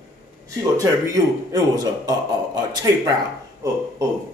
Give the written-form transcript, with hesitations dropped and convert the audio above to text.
She gonna tell me it was a tape out of.